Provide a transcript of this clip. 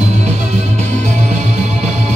(no speech)